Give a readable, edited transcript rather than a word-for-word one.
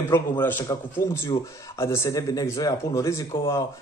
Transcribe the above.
Progumulaš nekakvu funkciju, a da se ne bi negdje ja puno rizikovao.